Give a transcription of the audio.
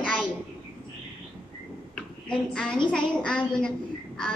Air. Dan ni saya guna.